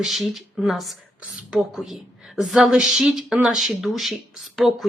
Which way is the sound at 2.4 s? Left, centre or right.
Centre.